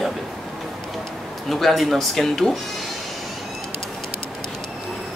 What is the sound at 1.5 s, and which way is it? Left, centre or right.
Speech, centre.